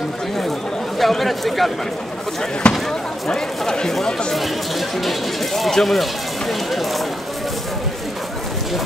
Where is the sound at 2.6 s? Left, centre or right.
Left.